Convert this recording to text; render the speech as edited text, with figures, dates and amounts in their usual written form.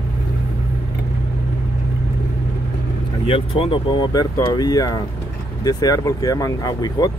Allí al fondo podemos ver todavía de ese árbol que llaman aguijote.